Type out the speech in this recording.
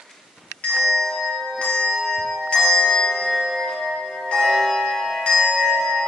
(no speech)